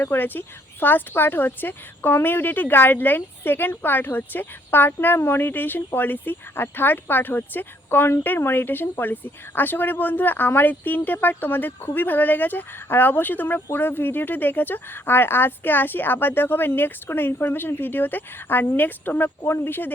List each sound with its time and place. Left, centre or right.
0.0 s speech: left